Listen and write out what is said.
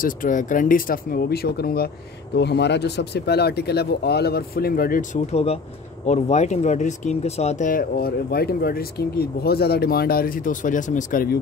करंडी stuff में वो भी शो करूँगा। तो हमारा जो सबसे पहला आर्टिकल है वो all over full embroidered suit होगा और white embroidery scheme के साथ है। और white embroidery scheme की बहुत ज़्यादा डिमांड आ रही थी तो उस वजह से मैं इसका रिव्यू।